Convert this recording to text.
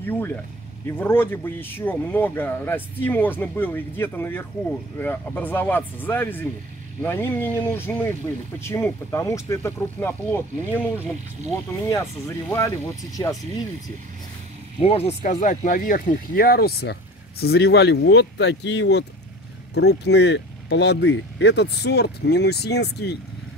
Июля. И вроде бы еще много расти можно было и где-то наверху образоваться завязями, но они мне не нужны были. Почему? Потому что это крупноплод. Мне нужно, чтобы вот у меня созревали, вот сейчас видите, можно сказать, на верхних ярусах созревали вот такие вот крупные плоды. Этот сорт минусинский.